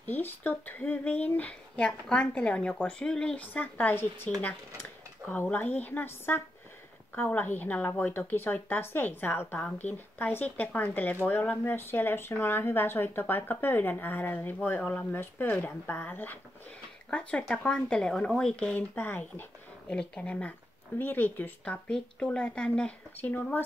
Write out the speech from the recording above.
Istut hyvin ja kantele on joko sylissä tai sit siinä kaulahihnassa. Kaulahihnalla voi toki soittaa seisaltaankin. Tai sitten kantele voi olla myös siellä, jos sinulla on hyvä soittopaikka pöydän äärellä, niin voi olla myös pöydän päällä. Katso, että kantele on oikein päin. Eli nämä viritystapit tulee tänne sinun.